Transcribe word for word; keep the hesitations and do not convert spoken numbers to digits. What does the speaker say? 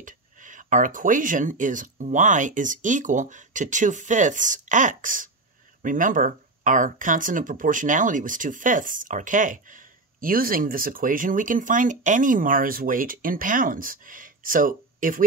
Our equation is y is equal to two fifths x. Remember, our constant of proportionality was two fifths, our k. Using this equation, we can find any Mars weight in pounds. So if we